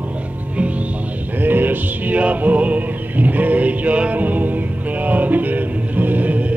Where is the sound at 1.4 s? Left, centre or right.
Right.